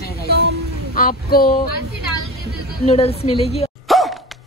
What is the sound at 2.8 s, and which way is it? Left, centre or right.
Speech, centre.